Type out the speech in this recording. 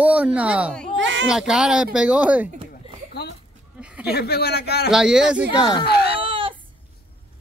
Una. En la cara me pegó. ¿Cómo? ¿Quién pegó en la cara? La Jessica.